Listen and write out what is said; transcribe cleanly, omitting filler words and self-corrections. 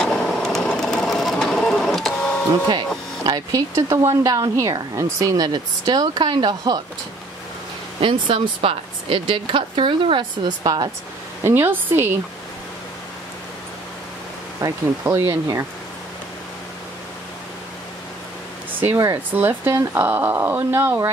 Okay, I peeked at the one down here and seen that it's still kind of hooked in some spots. It did cut through the rest of the spots, and you'll see, if I can pull you in here, see where it's lifting? Oh no, right.